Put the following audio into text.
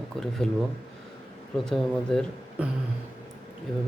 করে ফেলবো। প্রথমে আমাদের এভাবে।